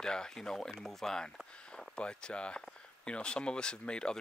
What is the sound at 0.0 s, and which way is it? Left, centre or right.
Speech, centre.